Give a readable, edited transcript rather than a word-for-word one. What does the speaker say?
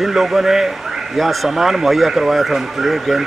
जिन लोगों ने यहाँ सामान मुहैया करवाया था उनके लिए।